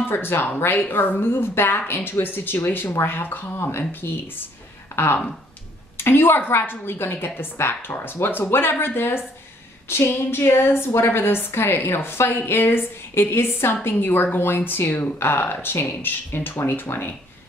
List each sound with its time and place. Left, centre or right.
0.0 s speech: left